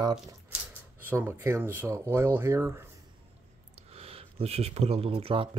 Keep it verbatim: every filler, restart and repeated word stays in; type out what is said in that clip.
Got some of Ken's uh, oil here. Let's just put a little drop.